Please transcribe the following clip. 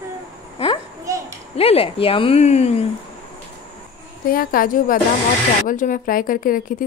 हाँ? ले ले यम। तो यहाँ काजू बादाम और चावल जो मैं फ्राई करके रखी थी।